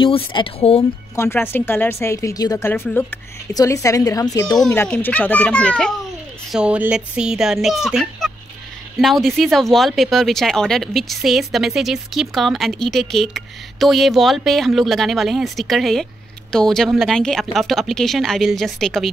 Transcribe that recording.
Used at home, contrasting colors है, it will give the colorful look. It's only 7 dirhams. ये दो मिला के मुझे 14 दिरहम हुए थे। So let's see the next thing. Now this is a wallpaper which I ordered, which says the message is keep calm and eat a cake. तो ये wall पे हम लोग लगाने वाले हैं, स्टिकर है ये। तो जब हम लगाएंगे after application I will just take a video.